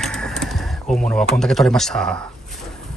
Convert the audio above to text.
大物はこんだけ取れました。